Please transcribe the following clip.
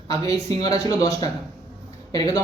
আগে এই সিঙ্গারা ছিল 10 টাকা, এটাকে তো।